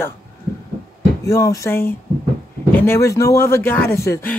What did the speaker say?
You know what I'm saying? And there is no other goddesses.